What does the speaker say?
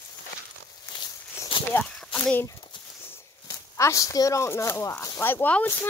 Yeah, I mean, I still don't know why. Like, why would